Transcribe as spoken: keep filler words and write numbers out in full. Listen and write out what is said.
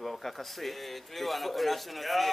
Bakakase. Eh, tuli wano ku National.